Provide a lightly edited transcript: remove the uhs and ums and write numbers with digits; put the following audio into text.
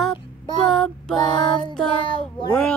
Up above the world.